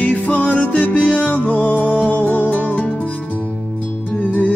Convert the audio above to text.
Fortepiano.